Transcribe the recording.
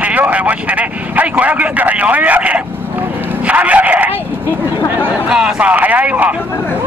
よ、はい、してね。はい、500円から400円、300円。お母さん早いわ。